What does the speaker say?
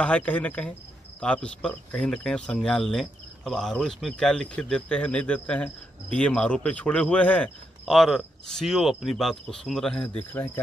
है कहीं ना कहीं, तो आप इस पर कहीं ना कहीं संज्ञान लें। अब आरओ इसमें क्या लिखित देते हैं, नहीं देते हैं, डीएम आरओ पे छोड़े हुए हैं और सीओ अपनी बात को सुन रहे हैं, देख रहे हैं क्या।